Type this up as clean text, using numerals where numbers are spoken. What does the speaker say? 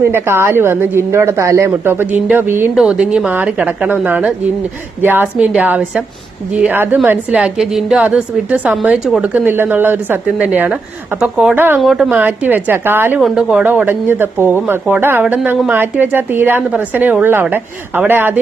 ജാസ്മിന്റെ കാല് വന്ന് ജിന്റോയുടെ തലേ മുട്ടും. അപ്പൊ ജിൻഡോ വീണ്ടും ഒതുങ്ങി മാറി കിടക്കണമെന്നാണ് ജാസ്മിന്റെ ആവശ്യം. അത് മനസ്സിലാക്കിയ ജിൻഡോ അത് വിട്ട് സമ്മതിച്ചു കൊടുക്കുന്നില്ലെന്നുള്ള ഒരു സത്യം തന്നെയാണ്. അപ്പൊ കുട അങ്ങോട്ട് മാറ്റി വെച്ചാൽ കാല് കൊണ്ട് കുട ഉടഞ്ഞു പോകും. കുട അവിടെ നിന്ന് അങ്ങ് മാറ്റി വെച്ചാൽ തീരാന്ന് പ്രശ്നമേ ഉള്ളു. അവിടെ.